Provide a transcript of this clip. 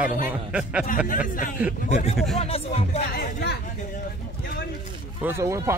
Huh? Well, so what?